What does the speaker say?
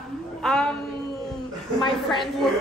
My friend.